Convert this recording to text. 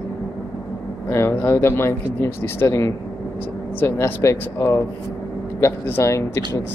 I don't mind continuously studying certain aspects of graphic design, digital.